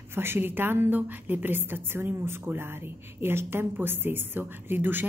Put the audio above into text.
Facilitando le prestazioni muscolari e al tempo stesso riducendo.